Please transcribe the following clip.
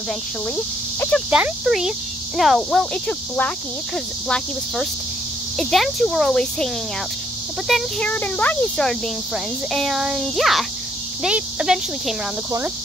Eventually, it took them three, no, well, it took Blackie, because Blackie was first. Them two were always hanging out. But then Carib and Blackie started being friends, and yeah, they eventually came around the corner.